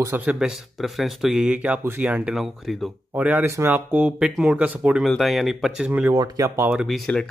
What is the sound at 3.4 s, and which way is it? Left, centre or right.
Speech, right.